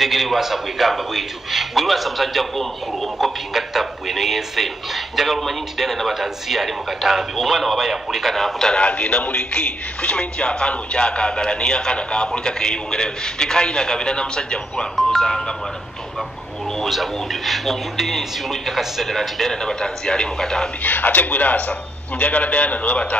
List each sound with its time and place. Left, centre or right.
0.0 s a man's voice: centre
8.7 s a man's voice: left; by 15.5 s centre
16.7 s a man's voice: centre
20.8 s a man's voice: left